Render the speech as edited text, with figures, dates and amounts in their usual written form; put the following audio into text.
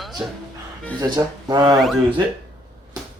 자, 자, 자, 하나, 둘, 셋.